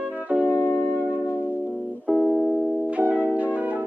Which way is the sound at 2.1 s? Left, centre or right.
Centre.